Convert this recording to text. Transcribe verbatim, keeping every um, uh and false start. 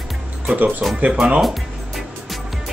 Cut up some pepper now.